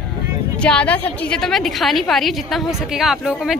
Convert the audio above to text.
ज़्यादा सब चीज़ें तो मैं दिखा नहीं पा रही हूँ, जितना हो सकेगा आप लोगों को मैं।